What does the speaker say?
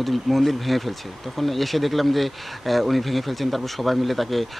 মন্দির ভেঙে ফেলছে। তখন এসে দেখলাম যে উনি ভেঙে ফেলছেন। তারপর সবাই মিলে তাকে